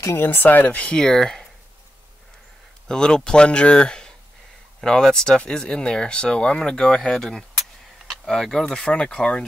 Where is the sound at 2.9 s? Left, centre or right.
Centre.